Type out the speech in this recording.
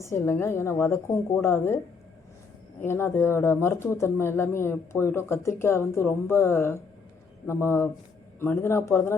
அவசியம் இல்லைங்க. ஏன்னா வதக்கவும் கூடாது. ஏன்னா அதோட மருத்துவத்தன்மை எல்லாமே போயிடும். கத்திரிக்காய் வந்து ரொம்ப நம்ம மனிதனாக பிறந்தனா.